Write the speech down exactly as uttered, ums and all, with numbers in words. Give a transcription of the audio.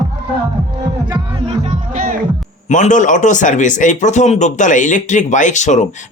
Mondal auto service, এই প্রথম ডুবতলায় electric bike showroom.